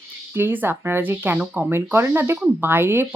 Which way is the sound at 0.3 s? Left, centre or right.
Right.